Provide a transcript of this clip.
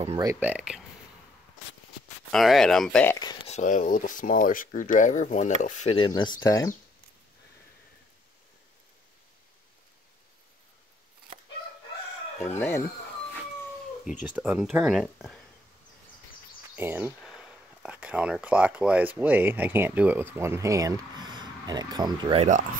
Come right back. Alright, I'm back. So I have a little smaller screwdriver, one that'll fit in this time. And then you just unturn it in a counterclockwise way. I can't do it with one hand, and it comes right off.